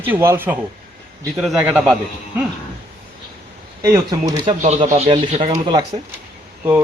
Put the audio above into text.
ওয়াল সহ, ভিতরে জায়গাটা বাদে। এই হচ্ছে মূল হিসাব। দরজাটা 4200 টাকার মতো লাগছে। তো।